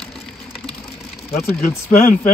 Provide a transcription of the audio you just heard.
That's a good spin.